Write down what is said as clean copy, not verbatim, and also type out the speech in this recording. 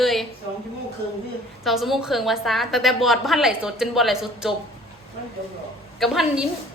ย 2 ชั่วโมงครึ่งพี่ 2 ชั่วโมงครึ่งว่าซะตั้งแต่บอดบ้านไหลสดจนบอดไหลสดจบ มันจบหรอก กับพันนี้